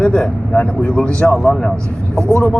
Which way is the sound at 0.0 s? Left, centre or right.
Centre.